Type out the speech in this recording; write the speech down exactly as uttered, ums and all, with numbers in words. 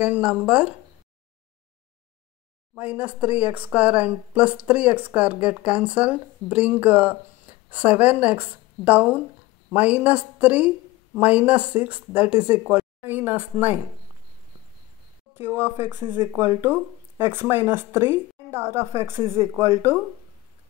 Number minus three x square and plus three x square get cancelled. Bring uh, seven x down, minus three minus six, that is equal to minus nine. Q of x is equal to x minus three and r of x is equal to